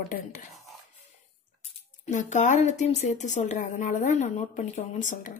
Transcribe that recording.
நான் காரணத்தையும் சேர்த்து சொல்கிறேன், அதனால தான் நான் நோட் பண்ணிக்கோங்கன்னு சொல்கிறேன்.